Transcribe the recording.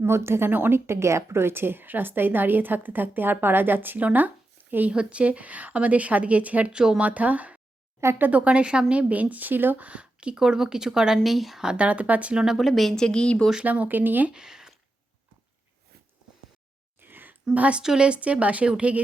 মধ্যেখানে অনেকটা গ্যাপ রয়েছে। রাস্তায় দাঁড়িয়ে থাকতে থাকতে আর পারা যাচ্ছিল না। এই হচ্ছে আমাদের সাতগেছিয়ার চৌমাথা। একটা দোকানের সামনে বেঞ্চ ছিল, কি করব কিছু করার নেই, আর দাঁড়াতে পারছিল না বলে বেঞ্চে গিয়েই বসলাম ওকে নিয়ে। বাস চলে এসছে, বাসে উঠে।